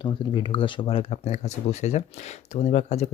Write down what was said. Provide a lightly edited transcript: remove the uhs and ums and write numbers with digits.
নতুন ভিডিওগুলো সবার আগে আপনাদের কাছে পৌঁছে যায়। তো এবার কাজে।